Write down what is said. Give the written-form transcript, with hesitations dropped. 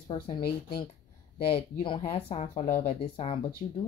Person may think that you don't have time for love at this time, but you do.